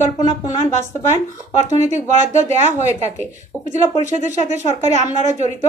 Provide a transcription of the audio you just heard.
পরিকল্পনা প্রণয়ন, বাস্তবায়ন, অর্থনৈতিক বরাদ্দ দেওয়া হয়ে থাকে। উপজেলা পরিষদের সাথে সরকারি আমলারা জড়িত।